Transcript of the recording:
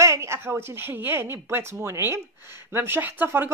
اخواتي الحياني بوات منعم ما مشى حتى فرقه.